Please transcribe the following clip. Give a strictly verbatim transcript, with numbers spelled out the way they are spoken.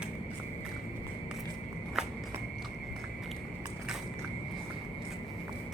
(no speech)